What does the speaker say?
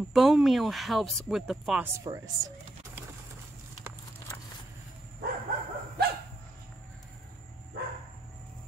Bone meal helps with the phosphorus.